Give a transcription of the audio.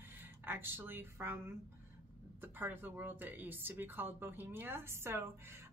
Actually from the part of the world that used to be called Bohemia. So